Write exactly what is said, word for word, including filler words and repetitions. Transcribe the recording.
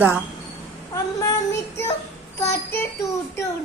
അമ്മാമിക്ക് പത്ത് തൂട്ടുണ്ട്.